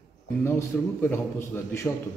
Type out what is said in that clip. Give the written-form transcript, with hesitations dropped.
Il nostro gruppo era composto da 18